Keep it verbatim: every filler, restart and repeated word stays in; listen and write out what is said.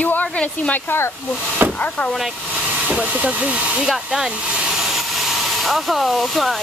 You are gonna see my car, our car when I, because we, we got done. Oh my.